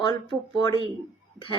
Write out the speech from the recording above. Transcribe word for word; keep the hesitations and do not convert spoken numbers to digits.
অল্প পরেই ধ্যান।